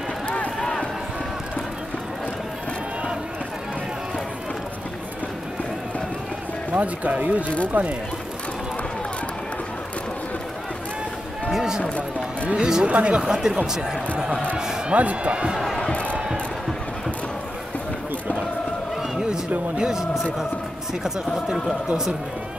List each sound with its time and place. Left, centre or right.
0.6 s run: centre
6.7 s speech: right
11.5 s run: centre
12.4 s speech: right
13.2 s speech: centre
14.9 s speech: right
15.5 s a sound: centre
19.8 s speech: centre